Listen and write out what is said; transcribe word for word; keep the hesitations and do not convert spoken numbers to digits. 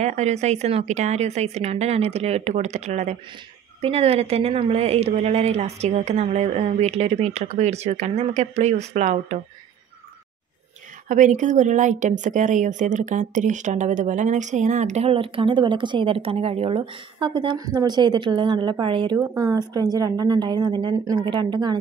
ഒരു സൈസ് നോക്കിയിട്ട് ആ ഒരു സൈസിനാണ് ഞാനിതിൽ ഇട്ട് കൊടുത്തിട്ടുള്ളത്. പിന്നെ അതുപോലെ തന്നെ നമ്മൾ ഇതുപോലെയുള്ള ഒരു ഇലാസ്റ്റിക്കൊക്കെ നമ്മൾ വീട്ടിലൊരു മീറ്ററൊക്കെ മേടിച്ച് വെക്കുകയാണെങ്കിൽ നമുക്ക് എപ്പോഴും യൂസ്ഫുൾ ആവും കേട്ടോ. അപ്പോൾ എനിക്കിതുപോലെയുള്ള ഐറ്റംസൊക്കെ റീയൂസ് ചെയ്തെടുക്കാൻ ഒത്തിരി ഇഷ്ടമുണ്ടാവും. ഇതുപോലെ അങ്ങനെ ചെയ്യാൻ ആഗ്രഹമുള്ളവർക്കാണ് ഇതുപോലെയൊക്കെ ചെയ്തെടുക്കാൻ കഴിയുള്ളൂ. അപ്പോൾ ഇതാ നമ്മൾ ചെയ്തിട്ടുള്ളത് കണ്ടല്ലോ, പഴയൊരു സ്ക്രഞ്ച് രണ്ടെണ്ണം ഉണ്ടായിരുന്നു. അതിന്റെ നിങ്ങൾക്ക് രണ്ടും കാണിച്ചു.